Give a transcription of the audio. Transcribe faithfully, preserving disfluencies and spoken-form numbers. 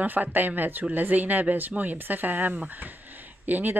فاطمات ولا زينبات، المهم بصفة عامة يعني.